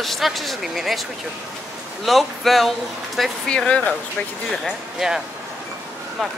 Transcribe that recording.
Straks is het niet meer. Nee, is goed joh. Loop wel. 2 voor €4. Is een beetje duur, hè? Ja. Maar.